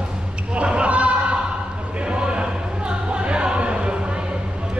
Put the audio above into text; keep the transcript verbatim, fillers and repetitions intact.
哇！